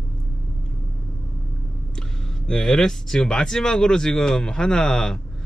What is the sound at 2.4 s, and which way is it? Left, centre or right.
Speech, centre.